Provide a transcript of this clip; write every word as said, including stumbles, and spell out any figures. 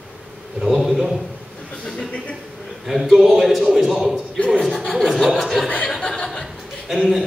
Did I lock the door? Now go all the way, it's always locked. You've always, you've always locked it. And